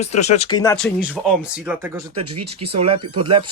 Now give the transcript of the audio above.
Jest troszeczkę inaczej niż w OMSI, dlatego że te drzwiczki są lepiej, pod lepszym.